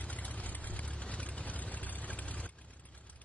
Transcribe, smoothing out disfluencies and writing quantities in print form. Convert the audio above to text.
(no speech)